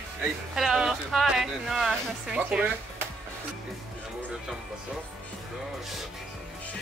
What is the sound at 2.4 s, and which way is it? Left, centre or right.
Speech, right.